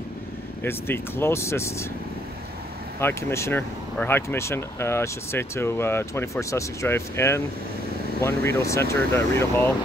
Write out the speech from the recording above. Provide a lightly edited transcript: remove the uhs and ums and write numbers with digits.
Is the closest High Commissioner, or High Commission, I should say, to 24 Sussex Drive and One Rideau Centre, the Rideau Hall.